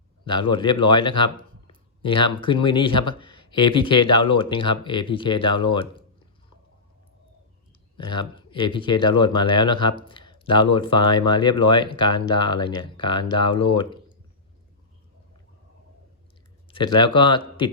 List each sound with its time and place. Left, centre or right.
0.3 s speech: centre
7.9 s speech: centre
16.6 s speech: centre